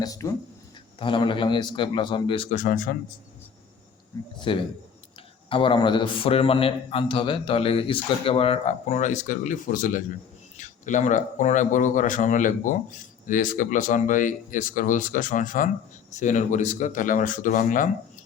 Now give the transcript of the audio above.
2। তাহলে আমরা লিখলাম a square plus one by square সমান সমান 7। আবার আমরা যদি ফোরের মানে আনতে হবে, তাহলে স্কোয়ারকে আবার পুনরায় স্কোয়ার করলে ফোর চলে আসবে। তাহলে আমরা পুনরায় বর্গ করার সময় আমরা লিখবো যে square plus one by a square whole square সমান সমান সেভেনের উপর স্কোয়ার। তাহলে আমরা সূত্র ভাঙলাম।